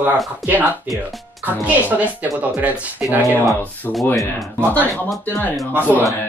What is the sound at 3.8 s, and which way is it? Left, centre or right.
Speech, left.